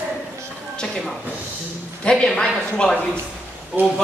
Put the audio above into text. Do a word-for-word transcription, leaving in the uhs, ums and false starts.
Čekaj malo. Tebi je majka kuvala gliste. U.